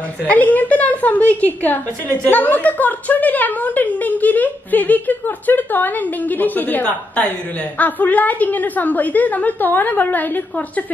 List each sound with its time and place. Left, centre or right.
0.3 s a woman's voice: centre